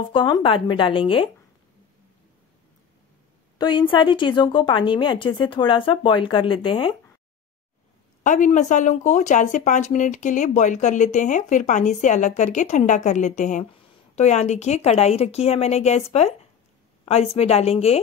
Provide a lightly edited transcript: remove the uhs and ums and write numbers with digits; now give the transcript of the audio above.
को हम बाद में डालेंगे। तो इन सारी चीज़ों को पानी में अच्छे से थोड़ा सा बॉईल कर लेते हैं। अब इन मसालों को 4 से 5 मिनट के लिए बॉईल कर लेते हैं, फिर पानी से अलग करके ठंडा कर लेते हैं। तो यहाँ देखिए कढ़ाई रखी है मैंने गैस पर और इसमें डालेंगे।